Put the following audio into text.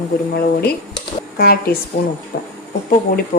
കുരുമുളക് പൊടി, 1/4 ടീസ്പൂൺ ഉപ്പ്. ഉപ്പ് കൂടി.